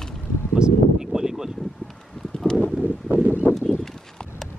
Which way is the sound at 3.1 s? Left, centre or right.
Right.